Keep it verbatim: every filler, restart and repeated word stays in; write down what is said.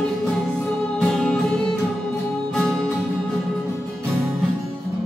목소리로.